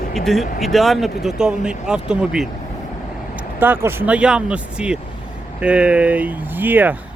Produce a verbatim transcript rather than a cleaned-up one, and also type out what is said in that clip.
Іде- Ідеально підготовлений автомобіль. Також в наявності е, є.